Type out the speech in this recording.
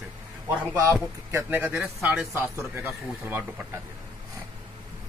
और हमको आपको कितने का दे रहे हैं? 750 रुपए का सूट सलवार दुपट्टा दे रहे हैं।